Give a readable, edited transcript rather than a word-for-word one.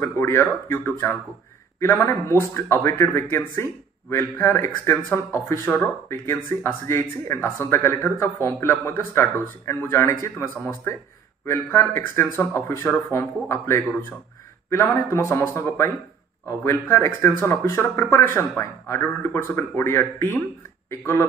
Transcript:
ଓଡ଼ିଆର ୟୁଟ୍ୟୁବ୍ ଚ୍ୟାନେଲକୁ। ପିଲାମାନେ, most awaited vacancy, welfare extension officer vacancy ଆସିଯାଇଛି ଆଣ୍ଡ ଆସନ୍ତାକାଲିଠାରୁ ତା form fill up ମଧ୍ୟ ଷ୍ଟାର୍ଟ ହେଉଛି। ଆଣ୍ଡ ମୁଁ ଜାଣିଛି ତୁମେ ସମସ୍ତେ welfare extension officer ଫର୍ମକୁ ଆପ୍ଲାଏ କରୁଛ। ପିଲାମାନେ, ତୁମ ସମସ୍ତଙ୍କ ପାଇଁ welfare extension officer preparation ପାଇଁ ଆଡ୍ଡା 24/7 ଓଡ଼ିଆ ଟିମ୍ ଏକଲବ୍ୟ।